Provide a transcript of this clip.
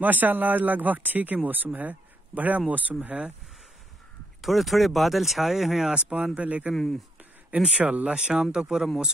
माशाअल्लाह आज लगभग ठीक ही मौसम है, बढ़िया मौसम है। थोड़े थोड़े बादल छाए हुए हैं आसमान पे, लेकिन इंशाअल्लाह शाम तक पूरा मौसम।